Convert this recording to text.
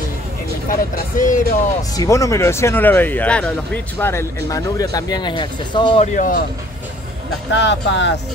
el faro trasero. Si vos no me lo decías, no la veía. Claro, los beach bar, el manubrio también es accesorio, las tapas.